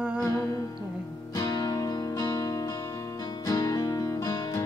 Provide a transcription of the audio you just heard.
(no speech)